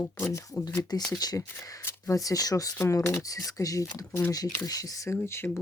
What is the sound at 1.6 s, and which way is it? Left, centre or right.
Speech, left.